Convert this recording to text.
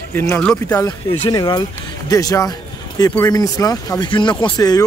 E nan lopital jeneral deja e premye minis lan avèk youn nan konseye yo.